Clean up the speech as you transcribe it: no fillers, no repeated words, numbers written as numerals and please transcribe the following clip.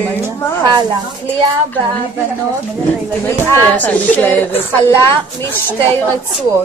הלאה, קליעה הבאה בנות, קליעה של חלה משתי רצועות.